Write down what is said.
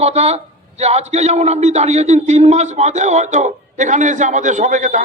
কথা যে আজকে যেমন আপনি দাঁড়িয়েছেন, 3 মাস বাদেও হয়তো এখানে এসে আমাদের সবাইকে।